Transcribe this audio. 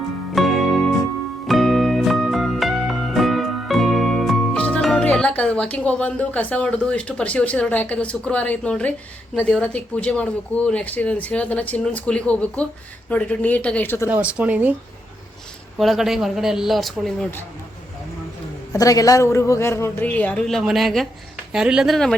ಇಷ್ಟೊತ್ತ ನೋಡ್ರಿ, ಎಲ್ಲ ವಾಕಿಂಗ್ ಹೋಗ್ಬಂದು ಕಸ ಹೊಡೆದು ಇಷ್ಟು ಪರ್ಶಿ ಒರ್ಸಿ ನೋಡ್ರಿ. ಯಾಕಂದ್ರೆ ಶುಕ್ರವಾರ ಐತೆ ನೋಡ್ರಿ, ಇನ್ನು ದೇವರಾತಿಗೆ ಪೂಜೆ ಮಾಡಬೇಕು. ನೆಕ್ಸ್ಟ್ ಹೇಳ್ದನ ಚಿನ್ನನ್ ಸ್ಕೂಲಿಗೆ ಹೋಗ್ಬೇಕು ನೋಡಿ. ಇಟ್ಟು ನೀಟಾಗಿ ಎಷ್ಟೊತ್ತನ ಒರ್ಸ್ಕೊಂಡಿನಿ, ಒಳಗಡೆ ಹೊರಗಡೆ ಎಲ್ಲ ಒರ್ಸ್ಕೊಂಡಿನಿ ನೋಡ್ರಿ. ಅದ್ರಾಗ ಎಲ್ಲಾರು ಊರಿಗೆ ಹೋಗ್ಯಾರ ನೋಡ್ರಿ, ಯಾರೂ ಇಲ್ಲ ಮನ್ಯಾಗ. ಯಾರೂ ಇಲ್ಲ ಅಂದ್ರೆ ನಮ್ಮ.